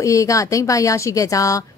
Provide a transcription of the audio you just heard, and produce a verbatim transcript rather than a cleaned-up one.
A A ကသိမ်းပိုက်ရရှိခဲ့ကြောင်း။